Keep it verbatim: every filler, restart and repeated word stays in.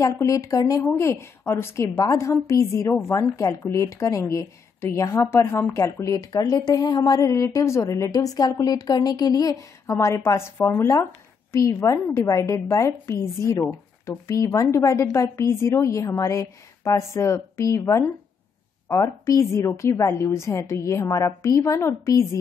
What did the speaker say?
Calculate करने होंगे और उसके बाद हम P zero one calculate करेंगे। तो यहाँ पर हम कैलकुलेट कर लेते हैं हमारे रिलेटिव्स, और रिलेटिव्स कैलकुलेट करने के लिए हमारे पास formula P one divided by P zero, तो P one divided by P zero ये हमारे पास पी वन और पी ज़ीरो की वैल्यूज़ हैं। तो ये हमारा पी वन और पी ज़ीरो।